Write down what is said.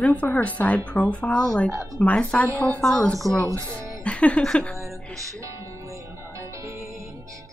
Even for her side profile, like my side profile is gross.